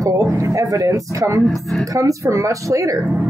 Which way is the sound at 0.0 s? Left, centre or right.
Right.